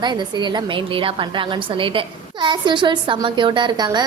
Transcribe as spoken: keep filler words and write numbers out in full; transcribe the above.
தான் இந்த சீரியலில் மெயின் லீடாக பண்ணுறாங்கன்னு சொல்லிட்டு. ஆஸ் யூஷுவல் செம்ம க்யூட்டாக இருக்காங்க.